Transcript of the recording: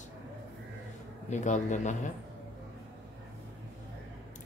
निकाल देना है।